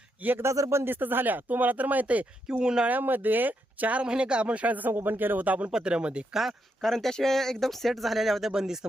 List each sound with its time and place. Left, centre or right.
0.2 s speech: right
0.9 s speech: right
2.5 s speech: centre
2.8 s speech: right
4.0 s speech: right
4.9 s speech: right
5.7 s speech: right
6.3 s speech: centre
6.8 s speech: centre
8.5 s speech: centre